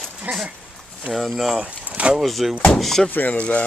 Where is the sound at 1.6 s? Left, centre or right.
Right.